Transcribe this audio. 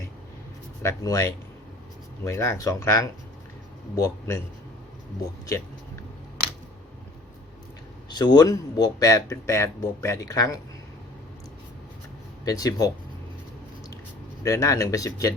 หลักหน่วย หน่วยล่าง 2 ครั้ง บวก 1 บวก 7 0 บวก 8 เป็น 8 บวก 8 อีกครั้ง เป็น 16 เดินหน้า 1 เป็น 17